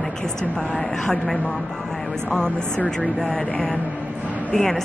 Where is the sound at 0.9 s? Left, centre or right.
Centre.